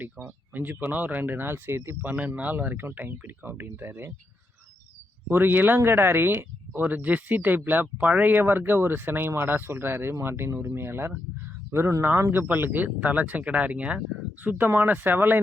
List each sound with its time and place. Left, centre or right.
0.0 s speech: right
5.3 s speech: right